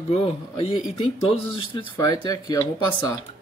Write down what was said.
E tem todos os Street Fighter aqui, ó. Vou passar.